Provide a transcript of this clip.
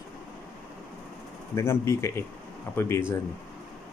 Dengan B ke A, apa bezanya?